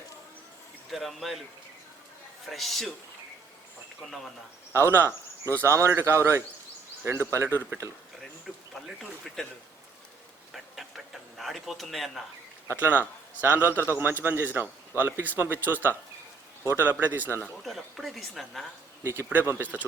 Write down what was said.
ఇద్దరు అమ్మాయిలు ఫ్రెష్ పట్టుకున్నామన్నా. అవునా? నువ్వు సామాన్యుడు కావు రోయ్. రెండు పల్లెటూరు పిట్టలు. రెండు పల్లెటూరు పిట్టలు పెట్ట పెట్ట లాడిపోతున్నాయన్నా. అట్లనా? చాలా రోజుల తర్వాత ఒక మంచి పని చేసినావు. వాళ్ళ పిక్స్ పంపించి చూస్తా. ఫోటోలు అప్పుడే తీసినా. ఫోటోలు అప్పుడే తీసినా. నీకు ఇప్పుడే పంపిస్తా.